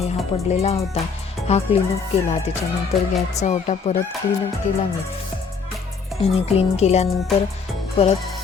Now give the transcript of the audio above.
हा पडलेला होता, हा क्लीनअप केला. त्याच्यानंतर गॅसचा ओटा परत क्लीनअप केला मी आणि क्लीन केल्यानंतर परत.